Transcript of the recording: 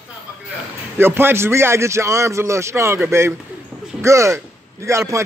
Your punches, we gotta get your arms a little stronger, baby. Good. You gotta punch.